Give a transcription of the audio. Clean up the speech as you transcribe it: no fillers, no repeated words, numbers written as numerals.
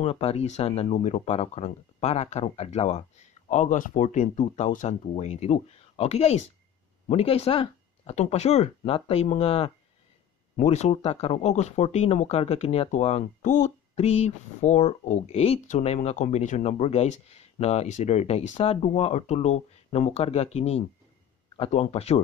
Parisan na numero para karong adlaw, August 14, 2022. Okay guys, muni guys ha, atong pa-sure natay mga mo resulta karong August 14 na mokarga kini ato ang 2, 3, 4 ug 8. So na mga combination number guys na is either na isa, duha or tulo na mokarga kining ato ang pa-sure.